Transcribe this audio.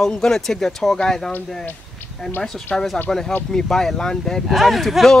I'm gonna take the tour guide down there, and my subscribers are gonna help me buy a land there because I need to build.